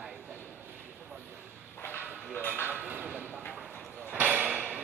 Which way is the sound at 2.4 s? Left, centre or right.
Left.